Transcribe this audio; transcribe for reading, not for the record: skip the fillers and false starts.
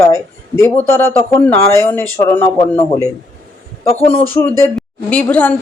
দেবতারা তখন নারায়ণের শরণাপন্ন হলেন। তখন অসুরদের বিভ্রান্তি।